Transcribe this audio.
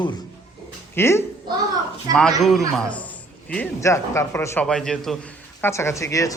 কি মাগুর মাছ কি। যাক, তারপরে সবাই যেহেতু কাছাকাছি গিয়েছে।